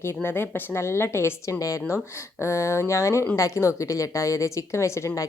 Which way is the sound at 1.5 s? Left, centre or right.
Left.